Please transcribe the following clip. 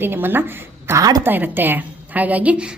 ನಿಮ್ಮನ್ನು ಕಾಡ್ತಾ ಇರುತ್ತೆ. ಹಾಗಾಗಿ.